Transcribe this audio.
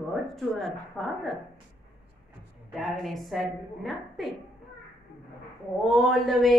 Word to her father. Ragini said nothing. All the way.